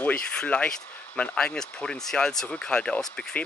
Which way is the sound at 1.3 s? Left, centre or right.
Centre.